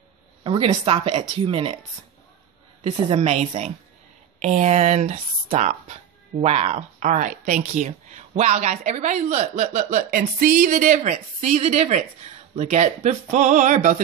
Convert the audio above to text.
And we're going to stop it at 2 minutes. This is amazing. And stop. Wow. All right. Thank you. Wow, guys. Everybody look, look, look, look, and see the difference. See the difference. Look at before, both of